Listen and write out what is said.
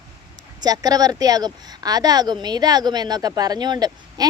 ചക്രവർത്തിയാകും, അതാകും ഇതാകും എന്നൊക്കെ പറഞ്ഞുകൊണ്ട്.